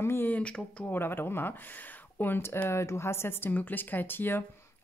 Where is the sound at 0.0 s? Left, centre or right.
Left.